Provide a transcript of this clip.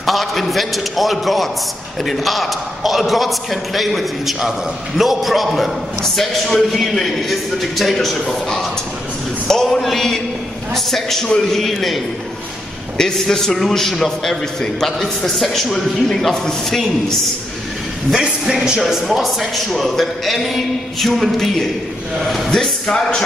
Art invented all gods, and in art, all gods can play with each other. No problem. Sexual healing is the dictatorship of art. Only sexual healing is the solution of everything, but it's the sexual healing of the things. This picture is more sexual than any human being. This sculpture